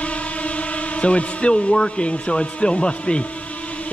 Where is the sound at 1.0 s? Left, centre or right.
Left.